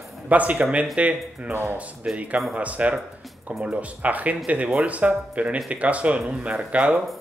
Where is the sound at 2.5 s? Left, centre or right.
Right.